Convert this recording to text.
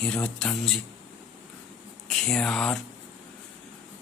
25 KR.